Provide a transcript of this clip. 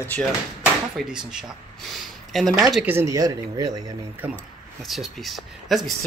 Get you a halfway decent shot. And the magic is in the editing, really. I mean, come on. Let's be